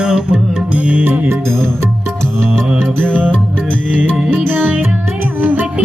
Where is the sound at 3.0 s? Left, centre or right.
Right.